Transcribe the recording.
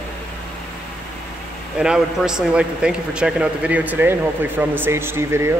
And I would personally like to thank you for checking out the video today, and hopefully from this HD video,